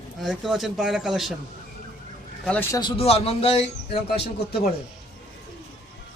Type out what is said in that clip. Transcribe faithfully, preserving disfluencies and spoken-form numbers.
হ্যাঁ, দেখতে পাচ্ছেন পায়রা কালেকশন। কালেকশন শুধু আরমান্দাই এরকম কালেকশন করতে পারে।